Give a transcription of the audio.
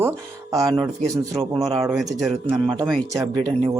ఆ నోటిఫికేషన్స్ రూపంలో రావడం అయితే జరుగుతుంది అనమాట. మేము ఇచ్చే అప్డేట్ అన్నీ.